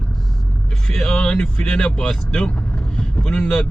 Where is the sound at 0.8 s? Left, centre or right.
Centre.